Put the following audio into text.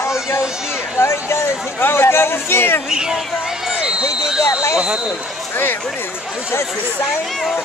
There he goes. He did that last week. He did that last week. Man, what is it? That's the same one.